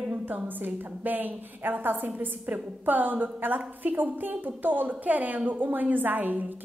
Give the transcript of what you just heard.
Perguntando se ele tá bem, ela tá sempre se preocupando, ela fica o tempo todo querendo humanizar ele.